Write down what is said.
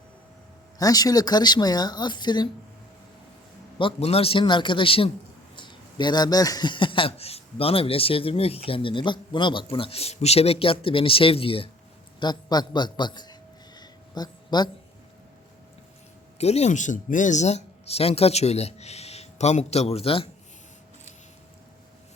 Ha şöyle karışma ya. Aferin. Bak bunlar senin arkadaşın. Beraber bana bile sevdirmiyor ki kendini. Bak buna, bak buna. Bu şebek yattı, beni sev diyor. Bak bak bak bak. Bak bak. Görüyor musun? Müezza sen kaç öyle. Pamuk da burada.